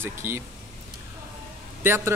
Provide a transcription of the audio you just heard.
Aqui. Tetra.